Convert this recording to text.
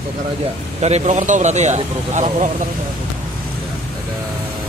Sokaraja. Dari Purwokerto berarti ya? Dari Purwokerto. Arah Purwokerto. Ya, ada.